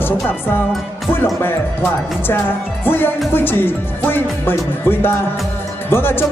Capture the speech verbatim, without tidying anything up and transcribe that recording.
Sống làm sao vui lòng mẹ thỏa ý cha, vui anh vui chị, vui mình vui ta. Vâng ạ, trong.